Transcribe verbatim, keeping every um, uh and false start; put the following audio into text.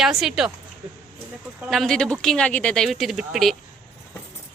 ಯಾವ ಸೀಟು ನಮ್ದು? ಇದು ಬುಕ್ಕಿಂಗ್ ಆಗಿದೆ, ದಯವಿಟ್ಟು ಇದು ಬಿಟ್ಬಿಡಿ.